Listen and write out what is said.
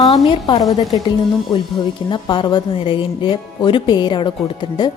Pamir പർവ്വതക്കെട്ടിൽ നിന്നും ഉത്ഭവിക്കുന്ന പർവ്വതനിരയുടെ ഒരു പേര് അവിടെ കൊടുത്തിട്ടുണ്ട്.